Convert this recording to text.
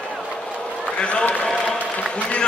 그래서 그 고민.